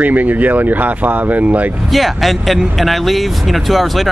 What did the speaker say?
Screaming, you're yelling, you're high-fiving, like. Yeah, and I leave, 2 hours later.